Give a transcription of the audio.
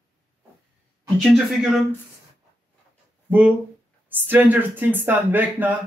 İkinci figürüm bu Stranger Things'ten Vecna.